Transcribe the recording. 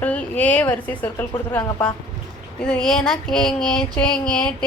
ஏ வரிசை சொற்கள் கொடுத்துருக்காங்கப்பா. இது ஏன்னா கேங்க, சேங்க,.